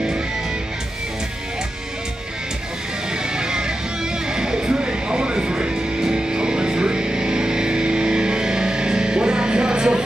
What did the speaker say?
Drink. I want a drink. I want a drink. When I count to